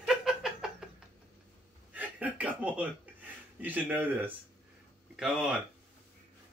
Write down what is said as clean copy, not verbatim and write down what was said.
Come on. You should know this. Come on.